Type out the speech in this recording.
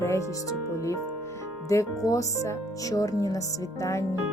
Берегістю полів, де коса чорні на світанні.